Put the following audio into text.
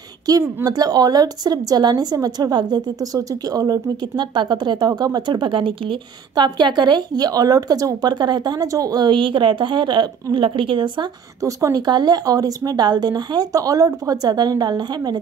कि मतलब all out सिर्फ जलाने से मच्छर भाग जाते हैं, तो सोचो कि ऑल आउट में कितना ताकत रहता होगा मच्छर भगाने के लिए। तो आप क्या करें, ये ऑल आउट का जो ऊपर का रहता है ना, जो ये रहता है लकड़ी के जैसा, तो उसको निकाल ले और इसमें डाल देना है। तो ऑल आउट बहुत ज़्यादा नहीं डालना है, मैंने।